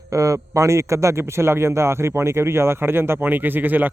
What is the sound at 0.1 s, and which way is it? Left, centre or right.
A man's voice, right.